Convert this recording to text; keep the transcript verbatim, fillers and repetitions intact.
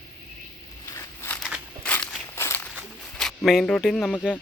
Main റോട്ടിൽ നിന്ന് നമുക്ക്.